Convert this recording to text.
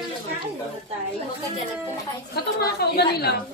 Katong mga kauban nila.